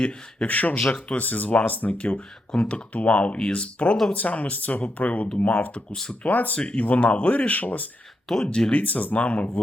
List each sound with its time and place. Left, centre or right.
0.0 s speech: centre
0.4 s speech: left
0.8 s speech: centre
1.0 s speech: left
5.9 s speech: centre
6.2 s speech: left
8.4 s speech: centre
8.8 s speech: left